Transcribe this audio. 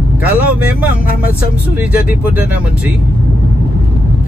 Kalau memang Ahmad Samsuri jadi Perdana Menteri,